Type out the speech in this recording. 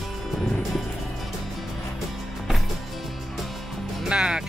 Nah.